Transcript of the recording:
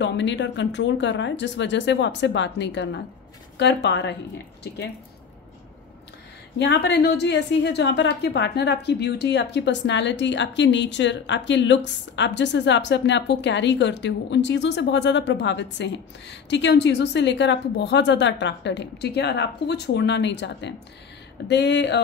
Dominate और control कर रहा है, जिस वजह से वो आपसे बात नहीं कर पा रहे हैं, ठीक है। यहाँ पर एनर्जी ऐसी है जहाँ पर आपके पार्टनर आपकी ब्यूटी, आपकी पर्सनालिटी, आपके नेचर, आपके लुक्स, आप जिस हिसाब से अपने आप को कैरी करते हो, उन चीज़ों से बहुत ज़्यादा प्रभावित से हैं, ठीक है। उन चीज़ों से लेकर आपको बहुत ज़्यादा अट्रैक्टेड हैं, ठीक है, और आपको वो छोड़ना नहीं चाहते हैं। दे